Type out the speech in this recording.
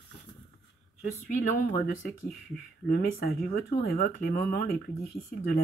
Je suis l'ombre de ce qui fut. Le message du vautour évoque les moments les plus difficiles de la